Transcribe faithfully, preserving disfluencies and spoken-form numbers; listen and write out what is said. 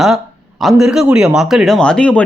அங்கே இருக்கக்கூடிய மக்களிடம் அதிகபட்ச.